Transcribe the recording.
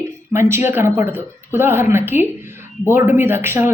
మంచిగా కనపడదు. ఉదాహరణకి బోర్డు మీద అక్షరాలు.